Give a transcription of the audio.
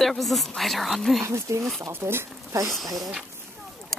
There was a spider on me. I was being assaulted by a spider.